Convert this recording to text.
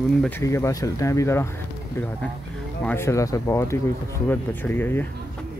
उन बछड़ी के पास चलते हैं अभी, ज़रा दिखाते हैं। माशाल्लाह से बहुत ही कोई खूबसूरत बछड़ी है ये।